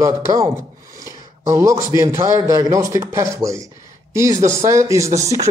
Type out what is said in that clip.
Blood count unlocks the entire diagnostic pathway. Is the secret